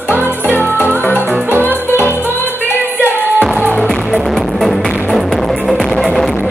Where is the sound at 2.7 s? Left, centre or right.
Right.